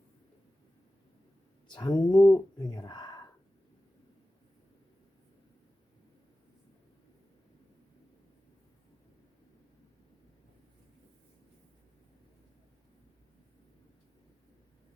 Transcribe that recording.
장무능여라.